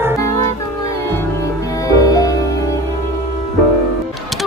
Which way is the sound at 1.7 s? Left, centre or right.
Centre.